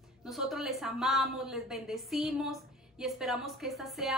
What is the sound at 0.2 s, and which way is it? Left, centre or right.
A woman's voice, centre.